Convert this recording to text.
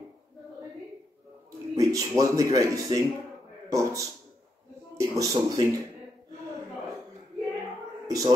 Which wasn't the greatest thing, but it was something. It's